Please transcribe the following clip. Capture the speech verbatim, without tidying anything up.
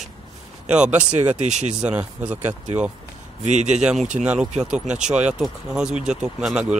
Ja, beszélgetés és zene, ez a kettő a védjegyem, úgyhogy ne lopjatok, ne csaljatok, ne hazudjatok, mert megöl.